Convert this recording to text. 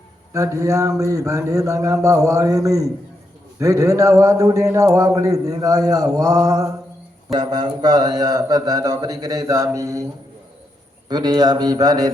Tatiyampi bhante saṅghaṃ pavāremi. Diṭṭhena vā sutena vā parisaṅkāya vā. Dhammaṃ upādāya passanto paṭikarissāmi. Dutiyampi bhante.